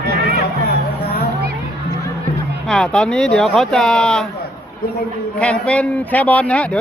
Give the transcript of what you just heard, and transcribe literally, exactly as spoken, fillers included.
อ่า ตอนนี้เดี๋ยวเขาจะ แข่งเป็นแชร์บอลนะฮะเดี๋ยว